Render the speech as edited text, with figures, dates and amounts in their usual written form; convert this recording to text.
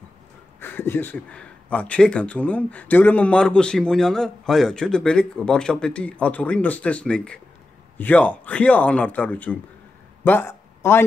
Ես չեք ընդունում, դե ուրեմն Մարգո Սիմոնյանը հայ է, չէ՞, դե բերեք վարչապետի աթոռին նստեցնենք։ Յա, խի է անարդարություն։ Բա այն։